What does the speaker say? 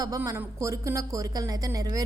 బాబా మనం కోరుకున్న కోరికలను అయితే నెరవేరు.